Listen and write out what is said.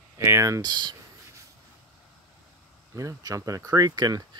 And, you know, jump in a creek and